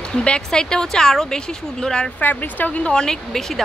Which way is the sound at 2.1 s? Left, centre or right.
Left.